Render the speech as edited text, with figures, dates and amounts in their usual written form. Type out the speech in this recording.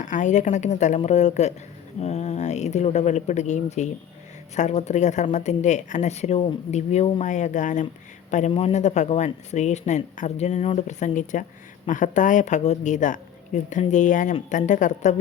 ആയിരക്കണക്കിന് തലമുറകൾക്ക് ഇതിലൂടെ വെളിപ്പെടുകയും ചെയ്യും. സാർവത്രിക ധർമ്മത്തിന്റെ അനശ്വരവും ദിവ്യവുമായ ഗാനം പരമോന്നത ഭഗവാൻ ശ്രീകൃഷ്ണൻ അർജുനനോട് പ്രസംഗിച്ച മഹത്തായ ഭഗവത്ഗീത. യുദ്ധം ചെയ്യാനും തന്റെ കർത്തവ്യം.